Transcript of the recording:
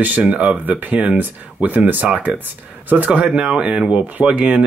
Of the pins within the sockets. So let's go ahead now and we'll plug in